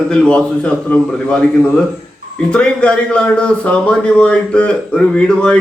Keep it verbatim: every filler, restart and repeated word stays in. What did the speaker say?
വാസ്തുശാസ്ത്രം പ്രതിപാദിക്കുന്നത്. ഇത്രയും കാര്യങ്ങളാണ് സാമാന്യമായിട്ട് ഒരു വീടുമായി.